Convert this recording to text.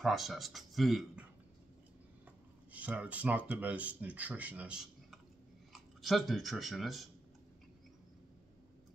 Processed food. So it's not the most nutritionist. It says nutritionist.